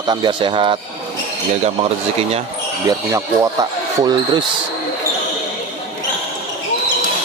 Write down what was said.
Kan biar sehat, biar gampang rezekinya, biar punya kuota full terus.